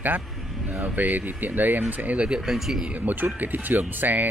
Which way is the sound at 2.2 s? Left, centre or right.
Centre.